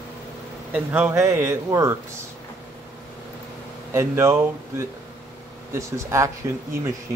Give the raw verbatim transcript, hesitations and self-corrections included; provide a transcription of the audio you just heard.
And oh hey, it works. And no, th this is Action eMachine.